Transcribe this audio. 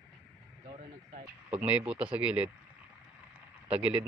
Pag may butas sa gilid, tagilid.